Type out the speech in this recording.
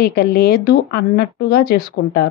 ఇక లేదు అన్నట్టుగా చేసుకుంటారు.